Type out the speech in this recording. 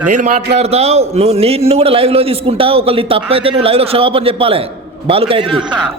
నేను మాట్లాడతా, నువ్వు నిన్ను కూడా లైవ్లో తీసుకుంటా. ఒకళ్ళు నీ తప్పు అయితే నువ్వు లైవ్లో క్షమాపణ చెప్పాలి బాలుకాయకి.